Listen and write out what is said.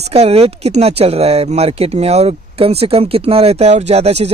इसका रेट कितना चल रहा है मार्केट में और कम से कम कितना रहता है और ज़्यादा से?